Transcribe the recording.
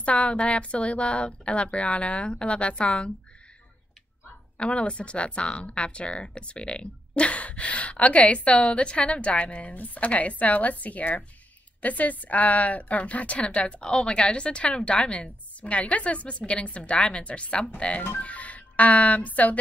Song that I absolutely love. I love Rihanna. I love that song. I want to listen to that song after this reading. Okay, so the 10 of Diamonds. Okay, so let's see here. This is, or not 10 of Diamonds. Oh my God, I just said 10 of Diamonds. Oh my God, you guys must be getting some diamonds or something. So